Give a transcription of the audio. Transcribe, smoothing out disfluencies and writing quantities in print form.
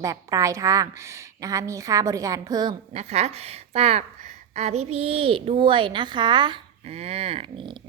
แบบปลายทางนะคะ มีค่าบริการเพิ่มนะคะ ฝาก พี่ๆด้วยนะคะ นี่